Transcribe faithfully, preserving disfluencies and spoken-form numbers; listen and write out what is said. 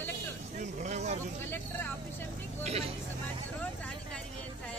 Collector collector office भी गोरमाटी समाज रोज अधिकारी.